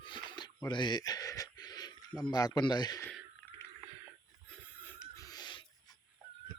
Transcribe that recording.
บ่ได้ ลำบากปานใด